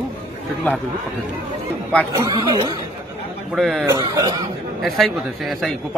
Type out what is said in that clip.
ସେଠୁ ବାହାର କରିକି ପଠେଇଦେଲୁ। 5 ଫୁଟ ଦୂରରୁ ଗୋଟେ SI ବୋଧେ, ସେ SI Gopal.